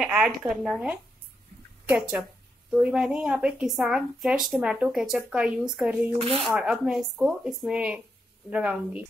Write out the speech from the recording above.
Add करना है ketchup. तो ये मैंने यहाँ पे किसान fresh tomato ketchup का यूज़ कर रही हूँ मैं, और अब मैं इसको इसमें लगाऊंगी।